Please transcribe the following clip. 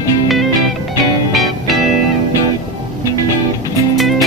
(no speech)